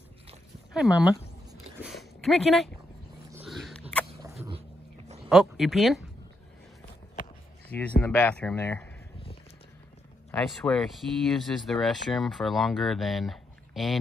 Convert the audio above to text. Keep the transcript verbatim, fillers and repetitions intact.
Hi, Mama. Come here, Kenai. Oh, you peeing? He's using the bathroom there. I swear he uses the restroom for longer than any.